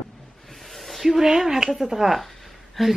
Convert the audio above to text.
Би бүр аймар халаацаад байгаа.